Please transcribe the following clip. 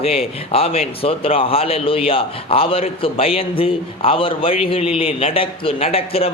ஆமென், சோத்திரம், ஹல்லேலூயா. அவருக்கு பயந்து அவர் வழிகளிலே நடக்கிற.